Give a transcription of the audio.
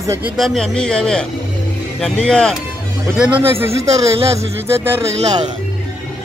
Aquí está mi amiga, vea. Mi amiga, usted no necesita arreglarse si usted está arreglada.